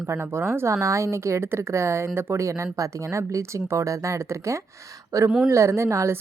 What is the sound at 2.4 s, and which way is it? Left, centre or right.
Speech, right.